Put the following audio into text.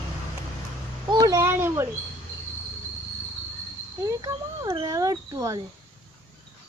ඕ නෑනේ බොලේ. ඒක මාව රැවට්ටුවාද?